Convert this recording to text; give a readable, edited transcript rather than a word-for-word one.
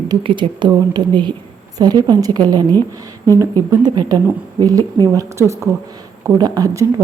సిద్ధుకి చెప్తూ ఉంటుంది. సరే పంచకళ్యాణి, నిన్ను ఇబ్బంది పెట్టను, వెళ్ళి నీ వర్క్ చూసుకో, కూడా అర్జెంట్.